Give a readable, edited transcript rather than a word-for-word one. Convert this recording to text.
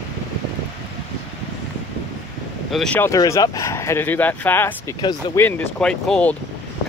So the shelter is up. I had to do that fast because the wind is quite cold.